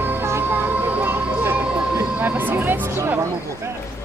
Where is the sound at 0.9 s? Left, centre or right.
Right.